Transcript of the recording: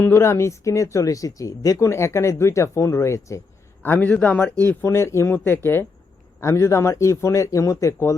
বন্ধুরা, আমি স্ক্রিনে চলে এসেছি। দেখুন এখানে দুইটা ফোন রয়েছে। আমি যদি আমার এই ফোনের ইমো কল।